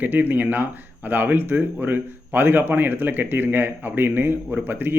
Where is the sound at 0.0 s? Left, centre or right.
Right.